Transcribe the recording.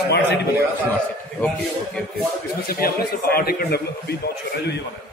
Smart city बनेगा। Smart city, okay. इसमें से भी आपने सिर्फ 8 एकड़ डेवलप अभी लॉन्च करा है, जो ये वाला है।